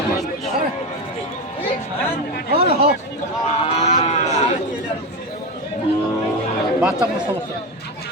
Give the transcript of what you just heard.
মাস বয়স। বাচ্চা কোনো সমস্যা নেই।